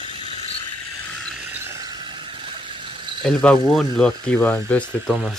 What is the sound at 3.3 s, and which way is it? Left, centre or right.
Speech, centre.